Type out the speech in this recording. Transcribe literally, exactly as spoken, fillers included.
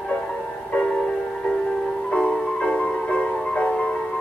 (no speech)